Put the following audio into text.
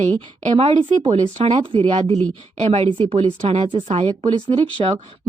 MIDC police ठाण्यात फिर्याद दिली. MIDC police ठाण्याचे सहाय्यक पोलीस निरीक्षक.